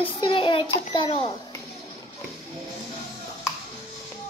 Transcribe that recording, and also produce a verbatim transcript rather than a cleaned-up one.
Twisted it and I took that off.